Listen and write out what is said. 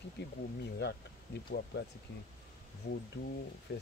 Ki pi gwo mirak depi w ap pratike vodou, fè.